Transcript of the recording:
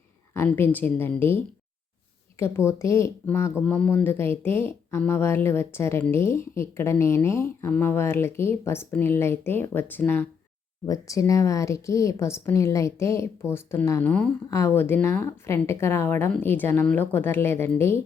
అనిపించిందండి. ఇకపోతే మా గుమ్మం ముందుకైతే అమ్మవార్లు వచ్చారండి. ఇక్కడ నేనే అమ్మవార్లకి పసుపు నీళ్ళు అయితే వచ్చిన వారికి పసుపు నీళ్ళు అయితే పోస్తున్నాను. ఆ వదిన ఫ్రంట్కి రావడం ఈ జనంలో కుదరలేదండి.